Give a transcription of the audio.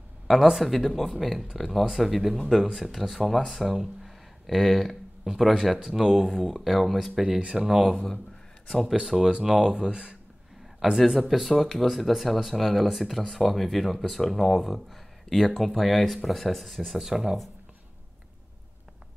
A nossa vida é movimento, a nossa vida é mudança, é transformação, é um projeto novo, é uma experiência nova, são pessoas novas. Às vezes a pessoa que você está se relacionando, ela se transforma e vira uma pessoa nova, e acompanhar esse processo é sensacional.